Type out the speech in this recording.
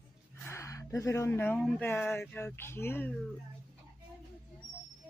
The little gnome bag, how cute.